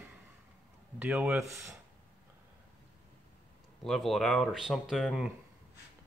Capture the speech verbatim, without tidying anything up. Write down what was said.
Deal with, level it out or something.